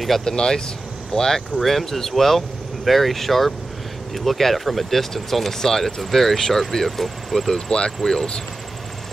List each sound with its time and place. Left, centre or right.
0.2 s speech: left
1.6 s speech: centre